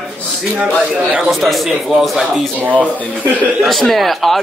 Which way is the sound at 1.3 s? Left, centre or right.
Centre.